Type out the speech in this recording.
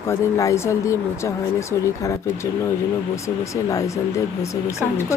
কদিন লাইজল দিয়ে মোছা হয়নি শরীর খারাপের জন্য, ওই জন্য বসে বসে লাইজল দিয়ে ঘষে ঘষে।